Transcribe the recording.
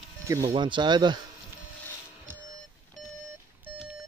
Give them a once over.